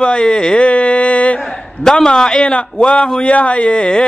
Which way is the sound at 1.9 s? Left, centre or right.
Centre.